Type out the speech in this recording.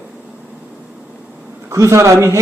그 사람이.